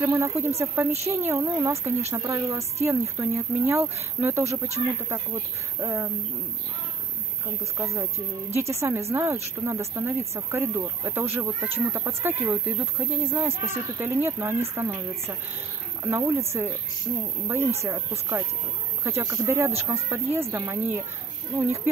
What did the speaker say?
Мы находимся в помещении, ну, у нас, конечно, правила стен никто не отменял, но это уже почему-то так вот, как бы сказать, дети сами знают, что надо становиться в коридор. Это уже вот почему-то подскакивают и идут, хотя не знаю, спасет это или нет, но они становятся. На улице, ну, боимся отпускать. Хотя, когда рядышком с подъездом, они, ну, у них